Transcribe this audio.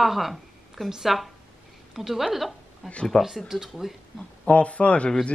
Comme ça. On te voit dedans? Attends, Je sais pas. J'essaie de te trouver. Non. Enfin, je veux dire.